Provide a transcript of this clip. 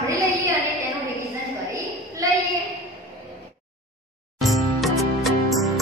લઈએ અને તેનું રિવિઝન કરી લઈએ.